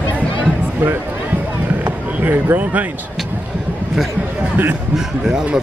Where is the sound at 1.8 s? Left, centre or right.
Right.